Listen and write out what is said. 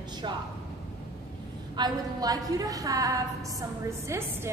Chop. I would like you to have some resistance.